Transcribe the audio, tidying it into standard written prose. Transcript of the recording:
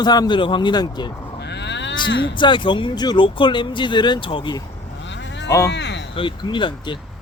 사람들은 황리단길. 진짜 경주 로컬 MZ들은 저기. 저기 금리단길.